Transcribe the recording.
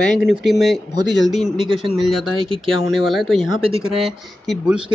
Bank Nifty में बहुत ही जल्दी इंडिकेशन मिल जाता है कि क्या होने वाला है। तो यहाँ पे दिख रहा है कि बुल्स के।